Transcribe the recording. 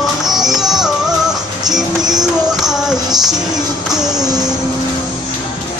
君を愛してる。